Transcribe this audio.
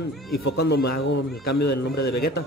Y fue cuando me hago el cambio del nombre de Vegeta.